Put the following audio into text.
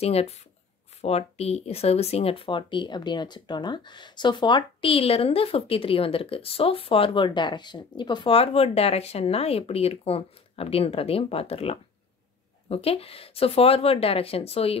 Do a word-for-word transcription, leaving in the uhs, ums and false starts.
At forty, servicing at forty அப்படின்னு வச்சுக்கிட்டோன்னா, so ஃபார்ட்டிலேருந்து fifty three வந்திருக்கு. So forward direction. இப்போ forward டைரக்ஷன்னா எப்படி இருக்கும் அப்படின்றதையும் பார்த்துடலாம். Okay, so forward direction. So.